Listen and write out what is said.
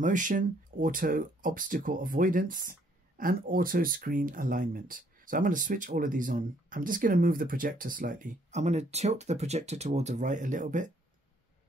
Motion, auto obstacle avoidance, and auto screen alignment. So I'm going to switch all of these on. I'm just going to move the projector slightly. I'm going to tilt the projector towards the right a little bit.